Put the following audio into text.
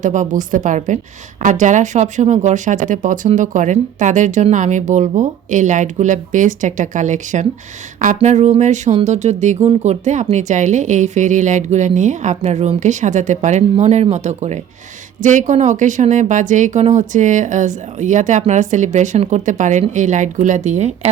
বা বুঝতে পারবেন। আর যারা সবসময় ঘর সাজাতে পছন্দ করেন তাদের জন্য আমি বলবো এই লাইটগুলো বেস্ট একটা কালেকশন। আপনার রুমের সৌন্দর্য দ্বিগুণ করতে আপনি চাইলে এই ফেরি লাইটগুলো নিয়ে আপনার রুমকে সাজাতে পারেন মনের মতো করে। যে কোনো অকেশনে বা যে কোনো হচ্ছে ইয়াতে আপনারা সেলিব্রেশন করতে পারেন এই লাইটগুলো দিয়ে।